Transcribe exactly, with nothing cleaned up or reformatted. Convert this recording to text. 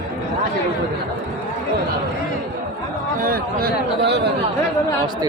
অস্থির।